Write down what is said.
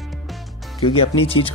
क्योंकि अपनी चीज़।